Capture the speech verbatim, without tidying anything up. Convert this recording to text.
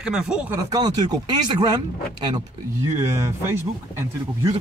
En volgen, dat kan natuurlijk op Instagram en op uh, Facebook en natuurlijk op YouTube.